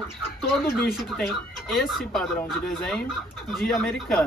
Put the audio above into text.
Todo bicho que tem esse padrão de desenho de americana.